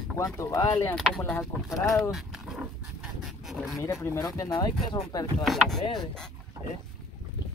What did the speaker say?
Cuánto valen, cómo las ha comprado. Pues mire, primero que nada hay que romper todas las redes, ¿eh?